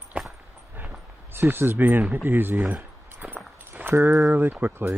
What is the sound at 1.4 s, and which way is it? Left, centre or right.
Speech, right.